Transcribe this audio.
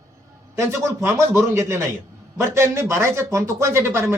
त्यांचे कोण फॉर्मच भरून घेतले नाही. बरं, त्यांनी भरायचे फॉर्म तो कोणत्या डिपार्टमेंट?